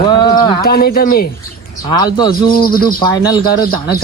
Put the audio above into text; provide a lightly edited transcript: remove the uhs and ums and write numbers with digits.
ભૂલતા નહીં તમે. હાલ તો હજુ બધું ફાઇનલ કરો તાણે.